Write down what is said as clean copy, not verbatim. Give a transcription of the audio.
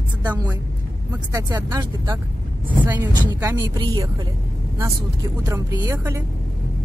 Домой. Мы, кстати, однажды так со своими учениками и приехали. На сутки. Утром приехали.